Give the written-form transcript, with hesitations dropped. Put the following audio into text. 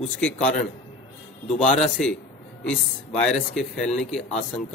उसके कारण दोबारा से इस वायरस के फैलने की आशंका।